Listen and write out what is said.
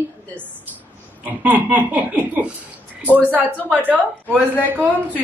This. Osatsu butter was like a